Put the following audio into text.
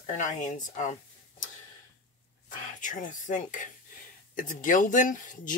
Or not Hanes, I'm trying to think. It's Gildan,